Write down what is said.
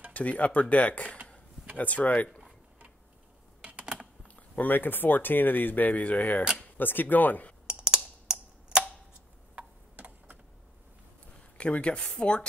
To the upper deck. That's right. We're making 14 of these babies right here. Let's keep going. Okay, we've got 14.